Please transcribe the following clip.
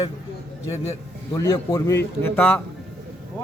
যে দলীয় কর্মী নেতা।